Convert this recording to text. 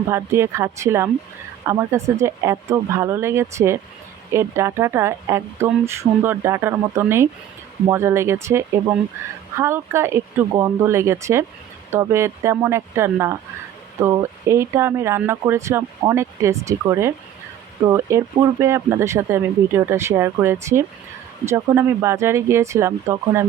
ভাত দিয়ে খাচ্ছিলাম। আমার কাছে যে এত ভালো লেগেছে, এর ডাঁটাটা একদম সুন্দর ডাঁটার মতনই মজা লেগেছে এবং হালকা একটু গন্ধ লেগেছে, তবে তেমন একটা না। তো এইটা আমি রান্না করেছিলাম অনেক টেস্টি করে। তো এর পূর্বে আপনাদের সাথে আমি ভিডিওটা শেয়ার করেছি। যখন আমি বাজারে গিয়েছিলাম তখন আমি।